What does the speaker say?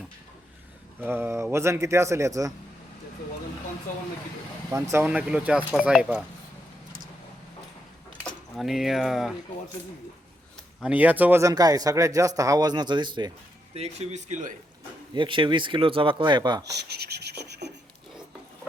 वजन किती असेल याचं? त्याचं वजन 55 किलो. 55 किलोच्या आसपास आहे पहा. आणि एका वर्षाची. आणि याचं वजन काय आहे? सगळ्यात जास्त हा वजनाचा दिसतोय. ते 120 किलो आहे. 120 किलोचा बकरा आहे पहा.